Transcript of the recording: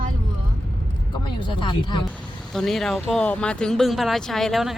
ก็มาอยู่สถานธรรม ตอนนี้เราก็มาถึงบึงพลาชัยแล้วนะคะ